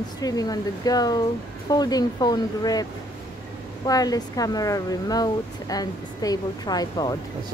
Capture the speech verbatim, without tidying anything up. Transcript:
Streaming on the go, folding phone grip, wireless camera remote, and stable tripod.